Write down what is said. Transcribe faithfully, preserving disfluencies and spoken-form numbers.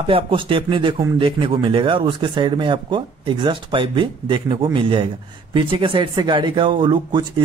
पे आपको स्टेपनी देखो देखने को मिलेगा और उसके साइड में आपको एग्जॉस्ट पाइप भी देखने को मिल जाएगा। पीछे के साइड से गाड़ी का वो लुक कुछ।